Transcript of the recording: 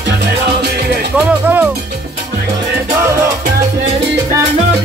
Ya te lo dije. ¿Cómo, cómo? Traigo de todo. Caserita no.